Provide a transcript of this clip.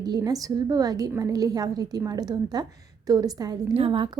ಇಡ್ಲಿನ ಸುಲಭವಾಗಿ ಮನೇಲಿ ಯಾವ ರೀತಿ ಮಾಡೋದು ಅಂತ ತೋರಿಸ್ತಾ ಇದ್ದೀನಿ. ನಾವು ಹಾಕೋ.